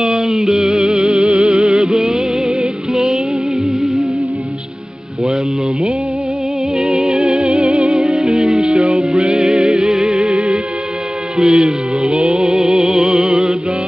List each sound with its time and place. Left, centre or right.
0.0 s music: centre
5.2 s music: centre